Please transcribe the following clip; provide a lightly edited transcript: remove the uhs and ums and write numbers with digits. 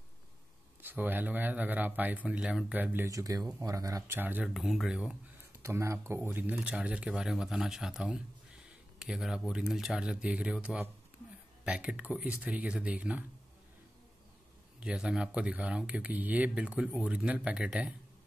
So hello guys, अगर आप iPhone 11, 12 ले चुके हो और अगर आप चार्जर ढूंढ रहे हो तो मैं आपको ओरिजिनल चार्जर के बारे में बताना चाहता हूँ कि अगर आप ओरिजिनल चार्जर देख रहे हो तो आप पैकेट को इस तरीके से देखना जैसा मैं आपको दिखा रहा हूँ, क्योंकि ये बिल्कुल ओरिजिनल पैकेट है।